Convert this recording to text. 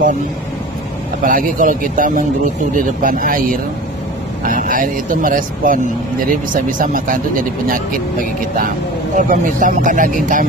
Apalagi kalau kita menggerutu di depan air, air itu merespon, jadi bisa-bisa makan itu jadi penyakit bagi kita. Kalau pemirsa makan daging kambing.